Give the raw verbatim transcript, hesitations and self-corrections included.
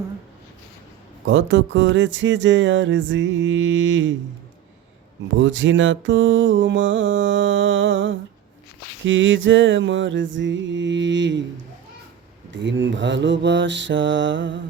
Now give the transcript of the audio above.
কত করেছি যে আরজি, বুঝি না তোমার কি যে মার্জি। দিন ভালোবাসা।